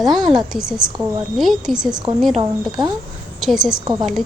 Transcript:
అలా తీసేసుకోవాలి. తీసేసుకొని రౌండ్గా చేసేసుకోవాలి.